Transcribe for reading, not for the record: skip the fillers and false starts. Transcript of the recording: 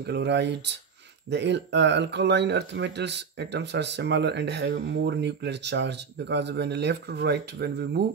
Chlorides. The alkaline earth metals atoms are smaller and have more nuclear charge, because when left to right, when we move,